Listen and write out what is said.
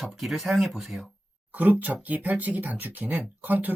접기를 사용해 보세요. 그룹 접기 펼치기 단축키는 Ctrl.